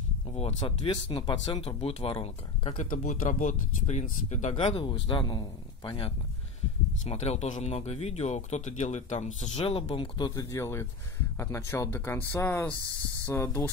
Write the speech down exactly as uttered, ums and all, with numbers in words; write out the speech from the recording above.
Вот, соответственно, по центру будет воронка. Как это будет работать, в принципе, догадываюсь, да, ну, понятно. Смотрел тоже много видео, кто-то делает там с желобом, кто-то делает от начала до конца, с.